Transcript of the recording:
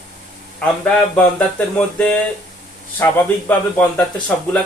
আমরা বন্ধ্যাত্বের মধ্যে স্বাভাবিকভাবে বন্ধ্যাত্বের সবগুলা।